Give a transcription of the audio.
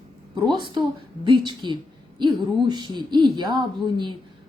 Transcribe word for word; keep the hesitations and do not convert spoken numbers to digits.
Просто дички, і груші, і яблуні.